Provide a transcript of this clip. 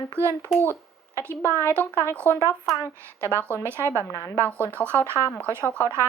เพื่อนพูดอธิบายต้องการคนรับฟัง แต่บางคนไม่ใช่แบบนั้น บางคนเขาเข้าถ้ำเขาชอบเข้าถ้ำ